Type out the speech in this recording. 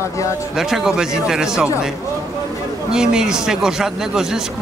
Dlaczego bezinteresowny? Nie mieli z tego żadnego zysku.